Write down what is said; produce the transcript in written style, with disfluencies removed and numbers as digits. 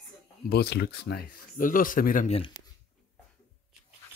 Both looks nice. Los dos se miran bien.